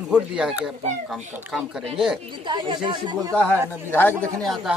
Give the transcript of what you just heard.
Vote दिया है कि आपको हम काम करेंगे, ऐसे ऐसे बोलता है। न विधायक देखने आता।